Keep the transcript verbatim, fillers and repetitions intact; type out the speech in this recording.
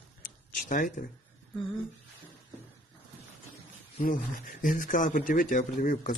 Читаєте? Угу. Ну, я сказала пред'явити, я пред'явив, показав.